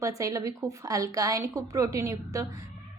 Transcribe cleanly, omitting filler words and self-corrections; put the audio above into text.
पचायला बी खूप हलका आहे आणि खूप प्रोटीनयुक्त.